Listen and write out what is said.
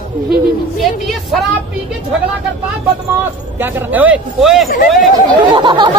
कहती है शराब पी के झगड़ा करता है बदमाश। क्या कर रहा है? ओए ओए ओए।